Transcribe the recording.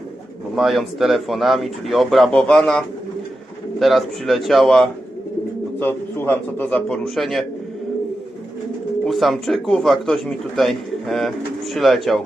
Bo mają z telefonami, czyli obrabowana. Teraz przyleciała. Co, słucham, co to za poruszenie u samczyków, a ktoś mi tutaj przyleciał.